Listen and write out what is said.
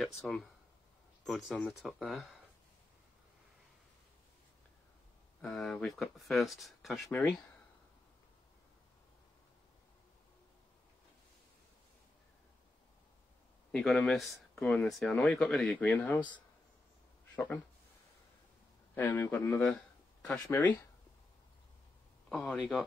Get some buds on the top there. We've got the first Kashmiri. You're gonna miss growing this here. I know you got rid of your greenhouse. Shocking. And we've got another Kashmiri. Already got